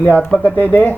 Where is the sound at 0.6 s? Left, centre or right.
Left.